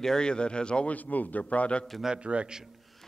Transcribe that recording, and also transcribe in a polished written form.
Area that has always moved their product in that direction.